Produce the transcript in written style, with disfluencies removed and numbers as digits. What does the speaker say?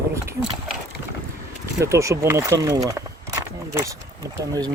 Грузків. Для того, щоб воно тонуло. Ну, десь, напевно, візьму.